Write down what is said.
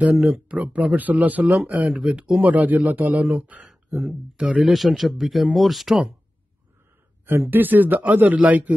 Then Prophet Sallallahu Alaihi Wasallam and with Umar radiallahu ta'ala, the relationship became more strong. And this is the other, like.